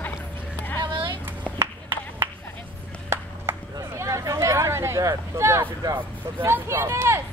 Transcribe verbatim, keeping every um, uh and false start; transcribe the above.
Yeah, Lily. Good job. Good job. Good job. Good job. Go, Candace.